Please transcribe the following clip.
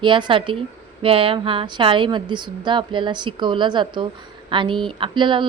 यासाठी व्यायाम हा शाळेमध्ये सुद्धा आपल्याला शिकवला जातो आणि आपल्याला.